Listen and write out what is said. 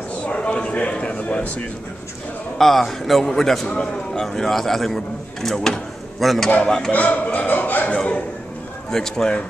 Than the one at the end of last season? No, we're definitely better. I think we're running the ball a lot better. Vic's playing.